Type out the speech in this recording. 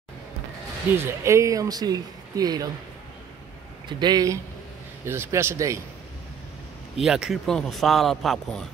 This is an AMC theater. Today is a special day. You got a coupon for $5 popcorn.